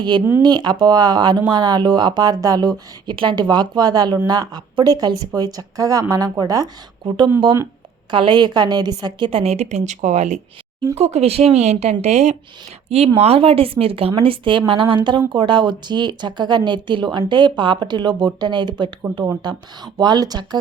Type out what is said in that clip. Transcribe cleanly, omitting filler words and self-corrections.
ఎన్ని అనుమానాలు, అపార్థాలు, ఇట్లాంటి వాగ్వాదాలు ఉన్నా అప్పుడే కలిసిపోయి చక్కగా మనం కూడా కుటుంబం కలయిక అనేది, సఖ్యత అనేది పెంచుకోవాలి. ఇంకొక విషయం ఏంటంటే, ఈ మార్వాడీస్ మీరు గమనిస్తే మనమందరం కూడా వచ్చి చక్కగా నెత్తిలో అంటే పాపటిలో బొట్టు అనేది పెట్టుకుంటూ ఉంటాం. వాళ్ళు చక్కగా.